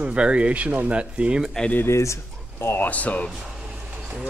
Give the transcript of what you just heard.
A variation on that theme, and it is awesome.